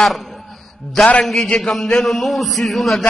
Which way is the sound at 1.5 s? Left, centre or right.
Centre.